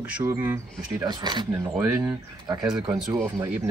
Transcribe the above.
Geschoben, besteht aus verschiedenen Rollen. Der Kessel kann so auf einer Ebene